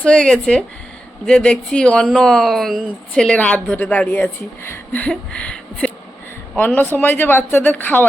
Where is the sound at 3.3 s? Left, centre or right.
Left.